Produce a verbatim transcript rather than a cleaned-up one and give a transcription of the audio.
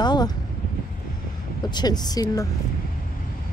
Очень сильно.